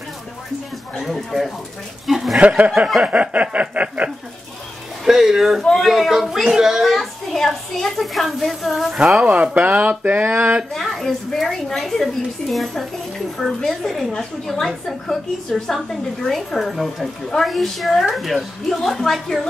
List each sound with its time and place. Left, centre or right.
0.9 s a woman's voice: centre
2.3 s speech: right
5.0 s speech: centre
5.6 s a woman's voice: centre
7.3 s a woman's voice: centre
8.9 s a child's voice: centre
9.2 s speech: right
10.7 s a woman's voice: centre